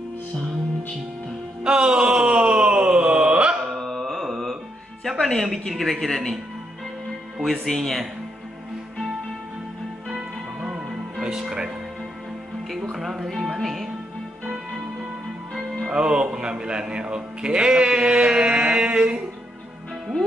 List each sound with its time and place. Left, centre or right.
1.6 s a sound: right
3.7 s carnatic music: centre
5.0 s a woman's voice: centre
7.3 s a woman's voice: centre
10.0 s music: centre
12.9 s music: centre
15.9 s music: right